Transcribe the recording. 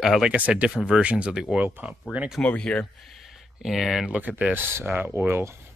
Like I said, different versions of the oil pump. We're going to come over here and look at this oil.